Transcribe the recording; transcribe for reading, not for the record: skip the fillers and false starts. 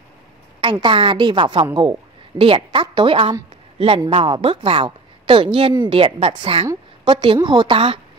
Anh ta đi vào phòng ngủ, điện tắt tối om, lần mò bước vào, tự nhiên điện bật sáng, có tiếng hô to.